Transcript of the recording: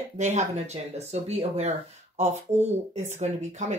They have an agenda, so be aware of who is going to be coming.